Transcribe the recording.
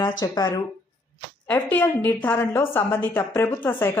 చెప్పారు. ఎఫ్టీఎల్ నిర్ధారణలో సంబంధిత ప్రభుత్వ శాఖ.